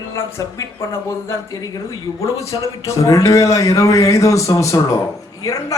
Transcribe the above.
எல்லாம் சப்மிட் பண்ணும் போதுதான் தெரிகிறது இவ்வளவு செலவிட்டோம். సో 2025వ సంవత్సరంలో.